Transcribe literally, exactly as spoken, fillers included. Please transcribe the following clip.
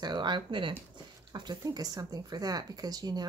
So I'm gonna have to think of something for that because, you know,